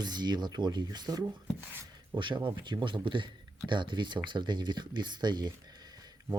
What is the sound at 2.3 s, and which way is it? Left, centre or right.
Speech, right.